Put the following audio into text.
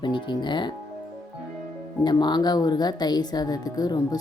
பண்ணிக்கோங்க. இந்த மாங்காய் ஊறுகாய் தயிர் சாதத்துக்கு ரொம்ப